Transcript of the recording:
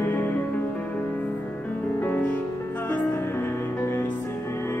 Foolish as they may seem,